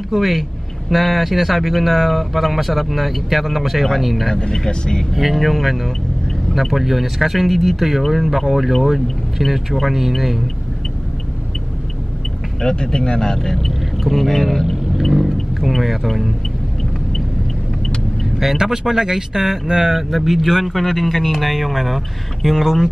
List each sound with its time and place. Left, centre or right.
0.1 s speech: centre
4.4 s speech: left
5.3 s speech: centre
12.6 s speech: left
13.7 s vehicle: centre
14.3 s speech: centre
18.4 s speech: centre